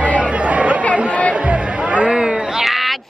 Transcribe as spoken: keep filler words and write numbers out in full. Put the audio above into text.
Mm, ah,